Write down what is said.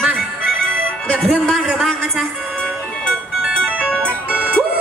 มา แบบเพื่อนบ้านเราบ้างนะจ๊ะ